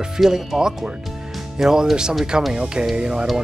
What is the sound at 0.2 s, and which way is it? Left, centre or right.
Speech, centre.